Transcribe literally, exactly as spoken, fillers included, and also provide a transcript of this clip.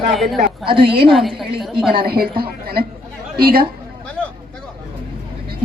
ಅದು ಏನು ಅಂತ ಹೇಳಿ ಈಗ ನಾನು ಹೇಳ್ತಾ ಹೋಗ್ತೇನೆ. ಈಗ.